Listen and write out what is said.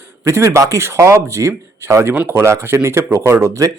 পৃথিবীর বাকি সব জীব সারা জীবন খোলা আকাশের নিচে প্রখর রৌদ্রে।